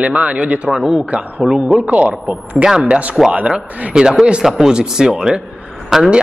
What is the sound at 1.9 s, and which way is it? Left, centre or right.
A man's voice, right.